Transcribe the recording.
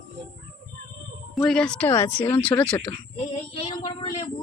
ওই গাছটাও আছে এখন ছোট ছোট। এই বড় বড় লেবু।